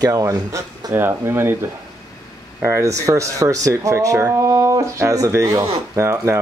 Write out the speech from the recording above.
Going. Yeah, we might need to. All right, his first fursuit picture as a beagle. No, no.